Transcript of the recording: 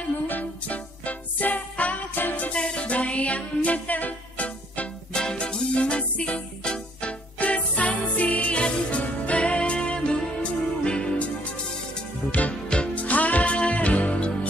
Seakan terbayang nyata, namun masih kesangsian ku temui. Harus.